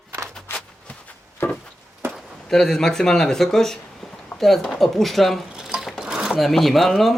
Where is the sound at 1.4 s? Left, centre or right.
Left.